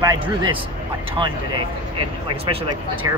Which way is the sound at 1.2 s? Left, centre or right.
Centre.